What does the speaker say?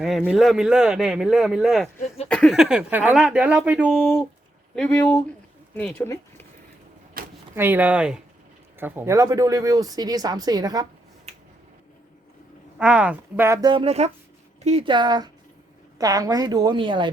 นี่ mirror mirror นี่ mirror mirror เอาละเดี๋ยวเราไปดูรีวิว นี่ชุดนี้ นี่เลย ครับผม เดี๋ยวเราไปดูรีวิว CD 34นะครับ แบบเดิมเลยครับ พี่จะกางไว้ให้ดูว่ามีอะไร